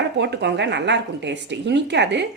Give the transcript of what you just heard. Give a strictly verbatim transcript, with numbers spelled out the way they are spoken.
போட்டுக்கோங்க, நல்லாயிருக்கும் டேஸ்ட்டு, இனிக்காது.